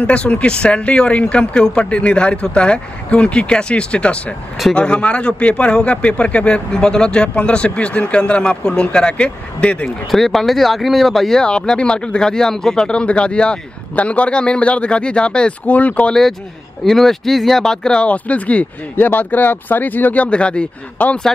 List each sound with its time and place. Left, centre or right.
0.0 s a man's voice: centre
10.1 s speech: centre
11.4 s speech: centre
16.8 s speech: centre; by 20.2 s left
20.2 s speech: centre